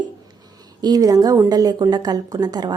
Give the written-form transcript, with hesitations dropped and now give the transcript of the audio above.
ఈ విధంగా ఉండలేకుండా కలుపుకున్న తర్వాత.